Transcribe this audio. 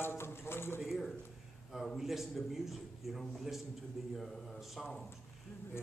From Coalinga to here. We listen to music, you know, we listen to the songs.